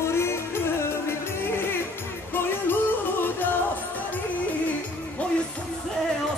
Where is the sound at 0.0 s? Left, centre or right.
Left.